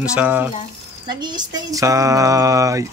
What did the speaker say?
Sa Nag-i-stay sa.